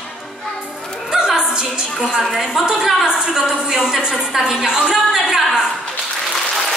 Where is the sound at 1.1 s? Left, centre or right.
Centre.